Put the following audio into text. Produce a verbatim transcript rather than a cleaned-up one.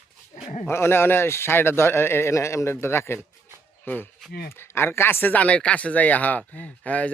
অনে অনে শাড়িটা এমনি রাখেন। হুম, আর কাছে জানে, কাছে যাই। হ্যাঁ হ্যাঁ।